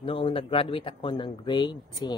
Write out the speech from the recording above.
Noong nag-graduate ako ng grade 10.